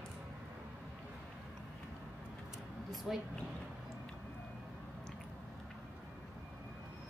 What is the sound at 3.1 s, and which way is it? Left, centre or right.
Speech, centre.